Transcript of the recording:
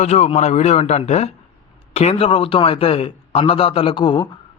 ఈరోజు మన వీడియో ఏంటంటే, కేంద్ర ప్రభుత్వం అయితే అన్నదాతలకు